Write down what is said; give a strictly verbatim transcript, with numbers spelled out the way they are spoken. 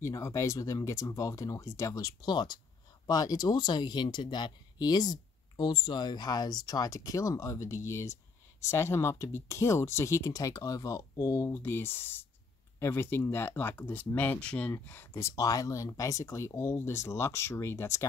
You know, obeys with him, gets involved in all his devilish plot. But it's also hinted that he is also has tried to kill him over the years, set him up to be killed so he can take over all this, everything that, like this mansion, this island, basically all this luxury that